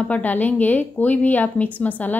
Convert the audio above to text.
पर डालेंगे कोई भी आप मिक्स मसाला।